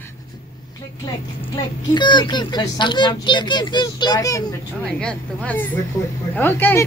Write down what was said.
Click, click, click. Keep clicking, because sometimes you're going to get the stripe in between. Oh my God, too much. Click, click, click. Okay.